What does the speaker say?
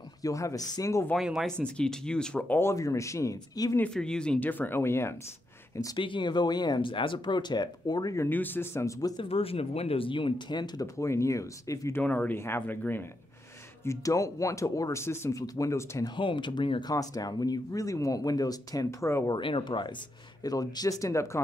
You'll have a single volume license key to use for all of your machines, even if you're using different OEMs. And speaking of OEMs, as a pro tip, order your new systems with the version of Windows you intend to deploy and use if you don't already have an agreement. You don't want to order systems with Windows 10 Home to bring your costs down when you really want Windows 10 Pro or Enterprise. It'll just end up costing